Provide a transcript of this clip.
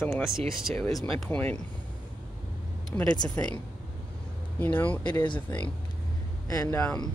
And less used to, is my point. But it's a thing. You know, it is a thing. And,